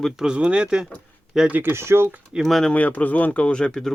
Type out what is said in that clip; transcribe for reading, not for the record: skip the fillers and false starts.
Прозвонити. Я тільки щолк, і в мене моя прозвонка вже під рукою.